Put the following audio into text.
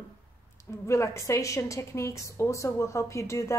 Relaxation techniques also will help you do that.